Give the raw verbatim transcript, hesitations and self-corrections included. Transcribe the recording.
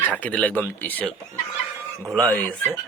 ঝাঁকি দিলে একদম ইসে ঘোলা হয়ে গেছে।